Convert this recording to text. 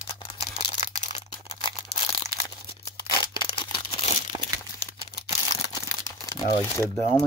Now, like I said, the only